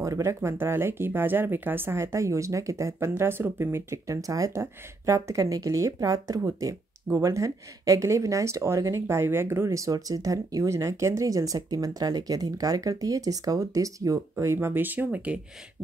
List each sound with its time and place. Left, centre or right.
0.0 s speech: right
4.1 s speech: right
14.4 s speech: right